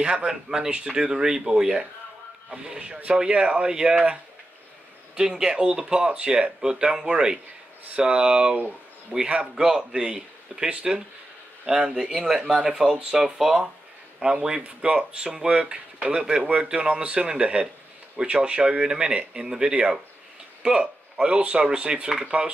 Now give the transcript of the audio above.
Haven't managed to do the rebore yet. So yeah, I didn't get all the parts yet, but don't worry. So we have got the piston and the inlet manifold so far, and we've got some work, a little bit of work done on the cylinder head, which I'll show you in a minute in the video. But I also received through the post